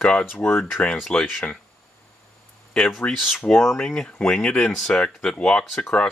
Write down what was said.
God's Word Translation. Every swarming winged insect that walks across